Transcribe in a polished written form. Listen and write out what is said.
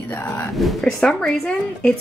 That. For some reason, it's